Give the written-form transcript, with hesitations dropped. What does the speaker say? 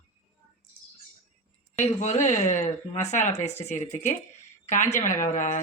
இதுக்கு ஒரு மசாலா பேஸ்ட்டு செய்கிறதுக்கு காஞ்ச மிளகாய் ஒரு